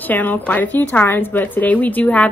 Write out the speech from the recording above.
Channel quite a few times, but today we do have